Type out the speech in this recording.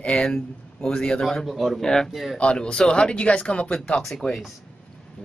And what was the other one? Audible. Yeah. Yeah. Audible. So how did you guys come up with Toxic Ways?